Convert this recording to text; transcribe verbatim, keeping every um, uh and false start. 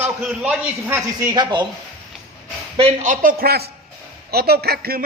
เราคือ ร้อยยี่สิบห้าซีซีครับผม เป็น auto clutch auto clutch คือ